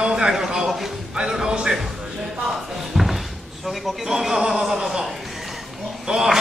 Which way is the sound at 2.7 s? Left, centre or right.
Centre.